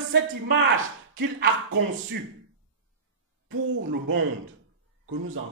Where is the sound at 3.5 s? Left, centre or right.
Right.